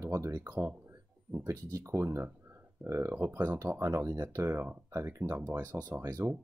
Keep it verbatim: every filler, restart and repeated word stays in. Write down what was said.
Droite de l'écran, une petite icône euh, représentant un ordinateur avec une arborescence en réseau.